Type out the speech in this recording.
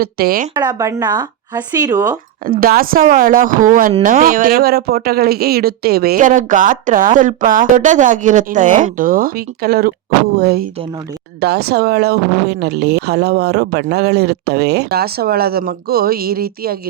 ಇರುತ್ತೆ. ಬಣ್ಣ ಹಸಿರು. ದಾಸವಾಳ ಹೂವನ್ನು ದೇವರ ಫೋಟೋಗಳಿಗೆ ಇಡುತ್ತೇವೆ. ಇದರ ಗಾತ್ರ ಸ್ವಲ್ಪ ದೊಡ್ಡದಾಗಿರುತ್ತೆ. ಒಂದು ಪಿಂಕ್ ಕಲರ್ ಹೂವು ಇದೆ ನೋಡಿ. ದಾಸವಾಳ ಹೂವಿನಲ್ಲಿ ಹಲವಾರು ಬಣ್ಣಗಳಿರುತ್ತವೆ. ದಾಸವಾಳದ ಮೊಗ್ಗು ಈ ರೀತಿಯಾಗಿ.